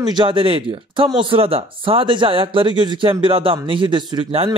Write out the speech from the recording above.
Mücadele ediyor. Tam o sırada sadece ayakları gözüken bir adam nehirde sürüklenmesin.